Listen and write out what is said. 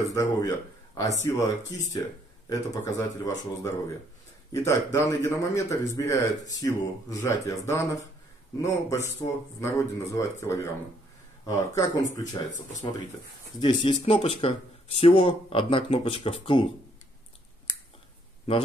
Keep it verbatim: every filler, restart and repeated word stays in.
Здоровья, а сила кисти – это показатель вашего здоровья. Итак, данный динамометр измеряет силу сжатия в данах, но большинство в народе называют килограммы. А как он включается? Посмотрите. Здесь есть кнопочка, всего одна кнопочка вкл.